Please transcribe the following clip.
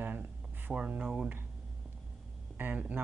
Then for node, and now.